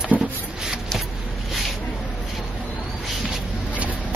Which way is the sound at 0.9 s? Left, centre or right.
Centre.